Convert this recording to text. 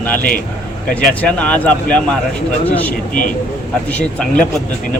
नाले का ज्याच्यानं आज आपल्या महाराष्ट्राची शेती अतिशय चांगल्या पद्धतीनं.